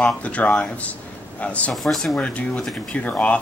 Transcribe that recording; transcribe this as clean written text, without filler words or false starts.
Swap the drives. So first thing we're going to do with the computer off.